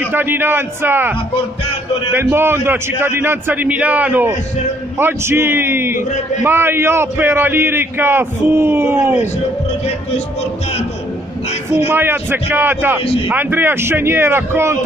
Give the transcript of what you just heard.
Cittadinanza del mondo, la cittadinanza di Milano. Oggi mai opera lirica fu mai azzeccata. Andrea Chenier racconta.